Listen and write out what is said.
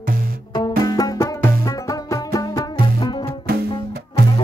(no speech)